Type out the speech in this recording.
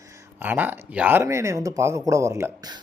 ஆனால் யாருமே என்னை வந்து பார்க்கக்கூட வரல.